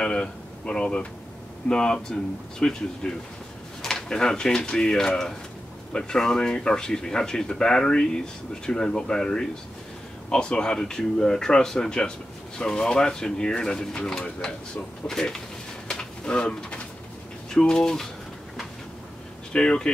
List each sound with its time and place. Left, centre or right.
0.0 s speech: centre
15.9 s a sound: centre
17.6 s speech: centre
19.5 s speech: centre